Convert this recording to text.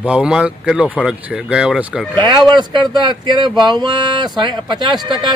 ભાવમાં કેટલો ફરક છે ગયા વર્ષ કરતાં? ગયા વર્ષ કરતાં અત્યારે ભાવમાં 50%